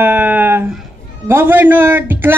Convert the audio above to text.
Governor Declan.